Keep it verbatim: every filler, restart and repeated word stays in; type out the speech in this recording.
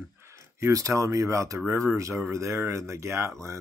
He was telling me about the rivers over there in the Gatlin.